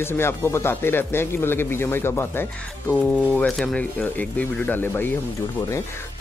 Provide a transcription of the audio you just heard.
जिसमें आपको बताते रहते हैं कि मतलब कि BGMI कब आता है। तो वैसे हमने एक दो ही वीडियो डाले भाई, हम झूठ बोल रहे हैं।